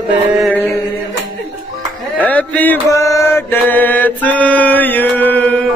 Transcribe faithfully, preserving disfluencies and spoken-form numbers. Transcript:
Happy birthday to you.